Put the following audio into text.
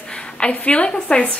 I feel like a size